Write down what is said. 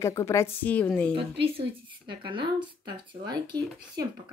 Какой противный. Подписывайтесь на канал, ставьте лайки. Всем пока.